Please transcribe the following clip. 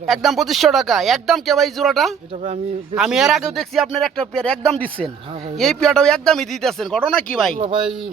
একদম 2500 টাকা। একদম কে ভাই জোড়াটা? এটা ভাই আমি আমি এর আগেও দেখছি আপনার একটা পেয়ার একদম দিচ্ছেন, হ্যাঁ ভাই। এই পেয়ারটাও একদমই দিতেছেন, ঘটনা কি ভাই? এগুলো ভাই।